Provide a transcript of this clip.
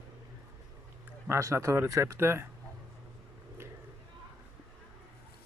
Masz na to receptę?